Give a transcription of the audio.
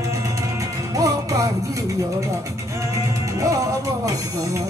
Wọ́n pa ìdí ọ̀la. Lọ́wọ́ àgbàlá.